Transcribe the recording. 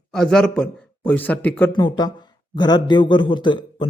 आजारपण, पैसा टिकत नव्हता. घरात देवघर होतं, पण.